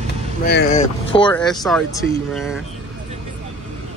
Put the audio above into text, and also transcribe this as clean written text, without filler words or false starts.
Man, poor SRT, man.